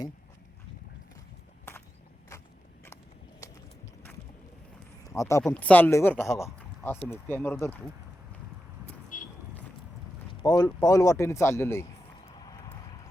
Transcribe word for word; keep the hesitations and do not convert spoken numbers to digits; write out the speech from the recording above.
आता आपण चाललोय बरं का. हा का असं मी कॅमेरा धरतो. पाऊल पाऊल वाटेने चाललेलो आहे.